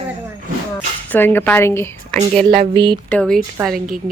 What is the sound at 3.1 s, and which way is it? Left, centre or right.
Speech, centre.